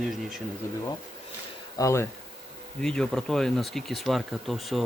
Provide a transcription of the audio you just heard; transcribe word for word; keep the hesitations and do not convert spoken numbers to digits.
Нижній ще не забивав. Але відео про те, наскільки сварка то все.